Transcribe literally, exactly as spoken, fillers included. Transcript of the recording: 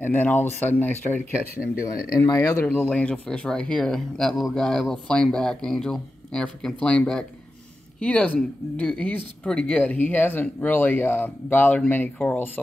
And then all of a sudden I started catching him doing it. And my other little angelfish right here, that little guy, little flameback angel, African flameback, he doesn't do, he's pretty good. He hasn't really uh, bothered many corals so